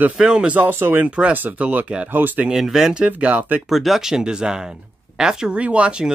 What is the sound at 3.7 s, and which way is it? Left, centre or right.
Speech, centre.